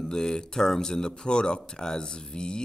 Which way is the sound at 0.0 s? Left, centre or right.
Centre.